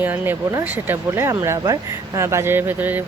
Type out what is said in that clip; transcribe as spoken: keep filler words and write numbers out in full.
নেব না, সেটা বলে আমরা আবার বাজারের ভেতরে।